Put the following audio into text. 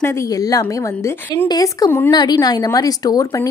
எல்லாமே வந்து 10 டேஸ்க்கு முன்னாடி நான் இந்த மாதிரி ஸ்டோர் பண்ணி